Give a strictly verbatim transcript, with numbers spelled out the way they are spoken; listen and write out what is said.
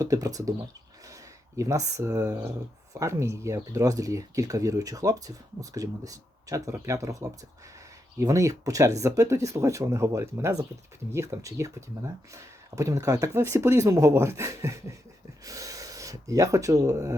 Ти про це думаєш? І в нас в армії є в підрозділі кілька віруючих хлопців, ну, скажімо, десь четверо, п'ятеро хлопців. І вони їх по черзі запитують і слухають, що вони говорять. Мене запитують, потім їх там, чи їх, потім мене. А потім вони кажуть: так ви всі по-різному говорите. І я хочу.